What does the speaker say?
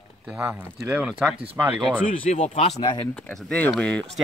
Det har han. De lavede noget taktisk smart i går. Jeg kan tydeligt se, hvor pressen er henne. Altså, det er jo ved.